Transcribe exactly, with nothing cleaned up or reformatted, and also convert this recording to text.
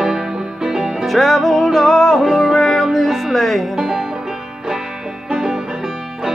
Traveled all around this land.